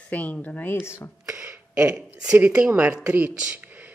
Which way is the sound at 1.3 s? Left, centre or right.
Right.